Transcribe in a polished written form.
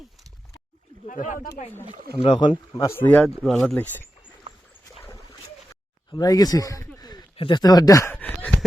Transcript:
আমরা এখন মাছ লইয়া রওনাত লাগছি। আমরা আই গেছি, দেখতে পাড্ডা।